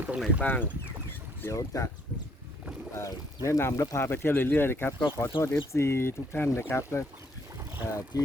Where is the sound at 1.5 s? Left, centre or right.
Left.